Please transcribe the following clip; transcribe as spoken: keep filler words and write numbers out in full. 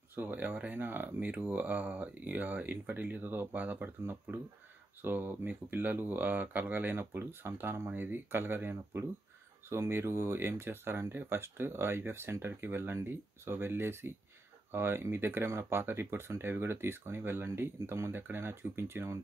So ఎవరైనా మీరు ఇన్ఫర్టిలిటీతో బాధపడుతున్నప్పుడు, so మీకు పిల్లలు కలగలేనప్పుడు, సంతానం అనేది కలగలేనప్పుడు, సో మీరు ఏం చేస్తారంటే ఫస్ట్ ఐవీఎఫ్ సెంటర్కి వెళ్ళండి. సో వెళ్ళేసి మీ దగ్గర ఏమైనా పాత రిపోర్ట్స్ ఉంటే అవి కూడా తీసుకొని వెళ్ళండి. ఇంతకుముందు ఎక్కడైనా చూపించిన.